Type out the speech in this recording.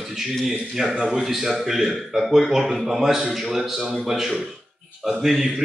В течение не одного десятка лет. Какой орган по массе у человека самый большой? Отныне и впредь.